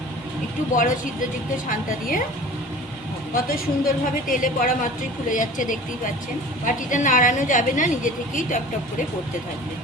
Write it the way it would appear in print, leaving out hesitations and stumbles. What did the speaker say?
একটু বড় ছিদ্রযুক্ত সান্তা দিয়ে কত সুন্দরভাবে তেলে পড়া মাত্রই খুলে যাচ্ছে, দেখতেই পাচ্ছেন। বাটিটা নাড়ানো যাবে না, নিজে থেকেই টপ টপ করে পড়তে থাকবে।